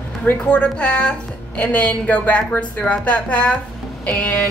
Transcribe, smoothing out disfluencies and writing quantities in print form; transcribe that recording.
Record a path and then go backwards throughout that path and